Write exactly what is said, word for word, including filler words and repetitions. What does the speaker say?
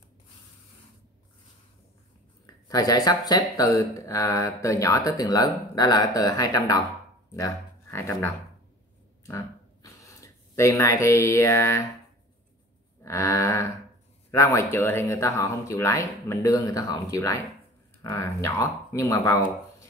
Thầy sẽ sắp xếp từ à, từ nhỏ tới tiền lớn. Đó là từ hai trăm đồng. Được, hai trăm đồng. Đó. Tiền này thì à, à, ra ngoài chợ thì người ta họ không chịu lấy, mình đưa người ta họ không chịu lấy. À, nhỏ nhưng mà vào.